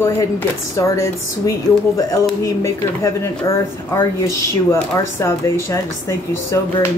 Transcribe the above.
Go ahead and get started. Sweet Yehovah Elohim, maker of heaven and earth, our Yeshua, our salvation. I just thank you so very